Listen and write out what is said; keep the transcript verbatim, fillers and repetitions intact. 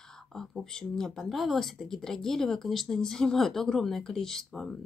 В общем, мне понравилось. Это гидрогелевое. Конечно, они занимают огромное количество.